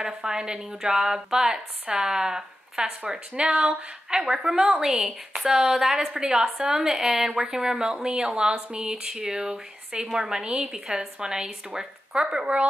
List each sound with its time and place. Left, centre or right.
0.0 s a woman's voice: centre
4.2 s a woman's voice: centre